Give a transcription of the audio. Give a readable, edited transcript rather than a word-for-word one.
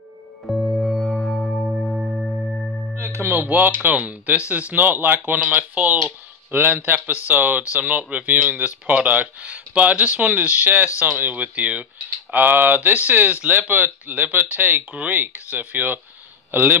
Welcome and welcome. This is not like one of my full length episodes. I'm not reviewing this product, but I just wanted to share something with you. This is Liberté Greek. So if you're a